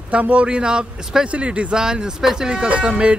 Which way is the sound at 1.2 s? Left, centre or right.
Right.